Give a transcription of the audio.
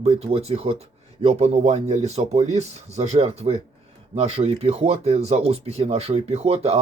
Битву цих от і опанування лісополіс, за жертви нашої піхоти, за успіхи нашої піхоти.